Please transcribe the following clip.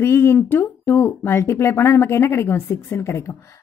3 into 2 multiply பண்ணால் நமக்கு என்ன கிடைக்கும்? 6ன்னு கிடைக்கும்.